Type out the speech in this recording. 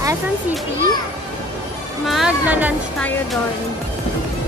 SM City. Magla-lunch tayo doon.